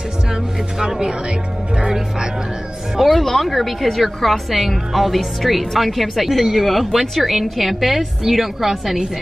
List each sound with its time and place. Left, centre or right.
0.3 s music: centre
3.0 s a woman's voice: centre